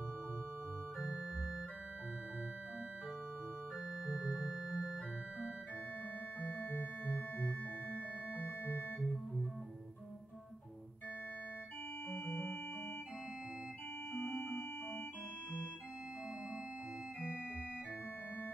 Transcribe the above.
(no speech)